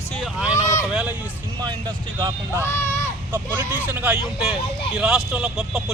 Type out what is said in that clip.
ఆయన ఒకవేళ ఈ సినిమా ఇండస్ట్రీ కాకుండా ఒక పొలిటీషియన్గా అయి ఉంటే ఈ రాష్ట్రంలో గొప్ప.